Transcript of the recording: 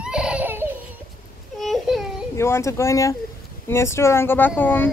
You want to go in your stroller and go back home?